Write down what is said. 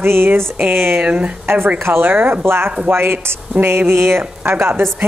These in every color, black, white, navy. I've got this